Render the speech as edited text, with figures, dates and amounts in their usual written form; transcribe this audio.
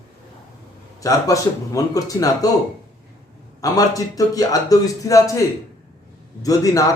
চারপাশে ভ্রমণ করছি না তো? আমার চিত্ত কি আদৌ স্থির আছে? যদি না।